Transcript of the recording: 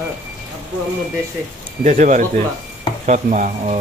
আব্বু আম্মু দেশে। দেশে বাড়িতে। সৎমা। ও।